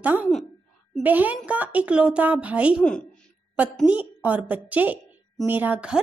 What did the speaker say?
हूँ, बहन का इकलौता भाई हूँ। पत्नी और बच्चे मेरा घर।